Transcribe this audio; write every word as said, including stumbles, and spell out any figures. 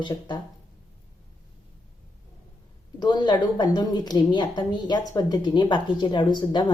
शकता. दोन लाडू बांधून घेतले मी. आता मी याच पद्धतीने बाकीचे लाडूसुद्धा.